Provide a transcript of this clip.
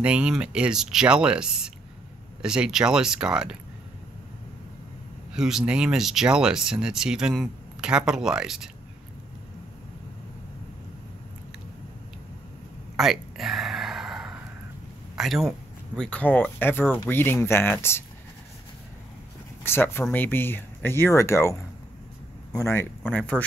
Name is jealous, is a jealous God, whose name is jealous, and it's even capitalized. I don't recall ever reading that except for maybe a year ago when I first